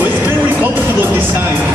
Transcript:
It's very comfortable design.